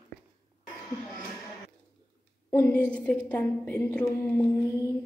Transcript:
Un dezinfectant pentru mâini.